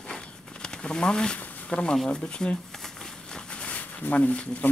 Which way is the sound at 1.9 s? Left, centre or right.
Centre.